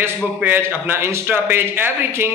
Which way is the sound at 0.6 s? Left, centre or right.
Right.